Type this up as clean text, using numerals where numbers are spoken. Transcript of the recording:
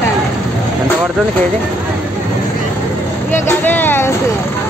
ఎంత పడుతుంది కేజీ? ఇక అదే.